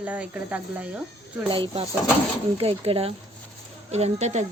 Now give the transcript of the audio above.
ఎలా ఇక్కడ తగిలాయో చూడాలి ఈ పాపకి. ఇంకా ఇక్కడ ఇదంతా.